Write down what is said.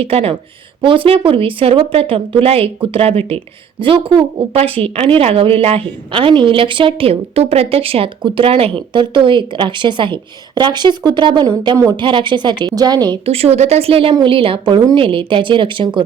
ठिकाणावर पोहोचण्यापूर्वी सर्वप्रथम तुला एक कुत्रा भेटेल, जो खूप उपाशी आणि रागावलेला आहे. आणि लक्षात ठेव, तो प्रत्यक्षात कुत्रा नाही, तर तो एक राक्षस आहे. राक्षस कुत्रा बनून त्या मोठ्या राक्षसाचे, ज्याने तू शोधत असलेल्या मुलीला पळून नेले, त्याचे रक्षण करतो.